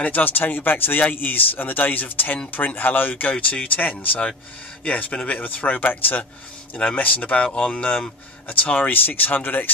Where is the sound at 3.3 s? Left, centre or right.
Left.